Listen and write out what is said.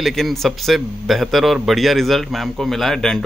लेकिन सबसे बेहतर और बढ़िया रिजल्ट मैम को मिला है।